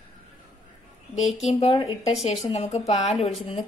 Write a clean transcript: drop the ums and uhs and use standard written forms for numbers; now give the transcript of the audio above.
Baking powder ഇട്ട ശേഷം നമുക്ക് പാൽ ഒഴിച്ച് നിന്ന്.